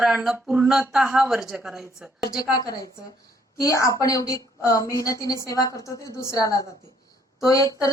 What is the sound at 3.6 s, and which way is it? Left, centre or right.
A woman's voice, left.